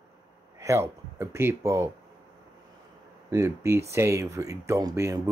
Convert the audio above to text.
Help people be safe, don't be in.